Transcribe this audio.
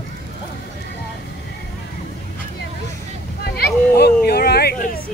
Oh, you alright?